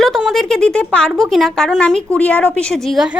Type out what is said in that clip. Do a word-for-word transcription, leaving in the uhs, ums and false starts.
তোমাদেরকে দিতে পারবো কিনা, কারণ আমি কুরিয়ার অফিসে জিজ্ঞাসা।